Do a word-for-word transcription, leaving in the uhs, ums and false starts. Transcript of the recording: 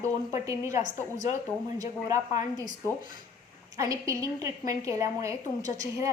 दोन पटींनी जास्त उजळतो, म्हणजे गोरा पान दिसतो. आणि पिलिंग ट्रीटमेंट केल्यामुळे तुमच्या चेहऱ्याला.